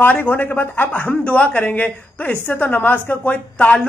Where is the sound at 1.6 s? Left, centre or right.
Left.